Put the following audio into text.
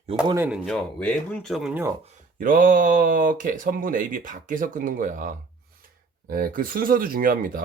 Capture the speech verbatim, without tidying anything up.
요번에는요, 외분점은요, 이렇게 선분 에이비 밖에서 끊는 거야. 예, 그 순서도 중요합니다.